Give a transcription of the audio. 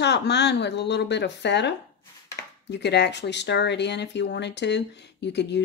Top mine with a little bit of feta. You could actually stir it in if you wanted to. You could use